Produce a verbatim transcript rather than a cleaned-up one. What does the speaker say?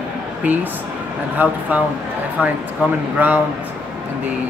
Peace and how to found, uh, find common ground in the.